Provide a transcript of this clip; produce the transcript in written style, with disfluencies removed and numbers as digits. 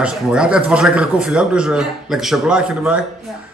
Hartstikke mooi. Ja, het was lekkere koffie ook, dus lekker chocolaatje erbij. Ja.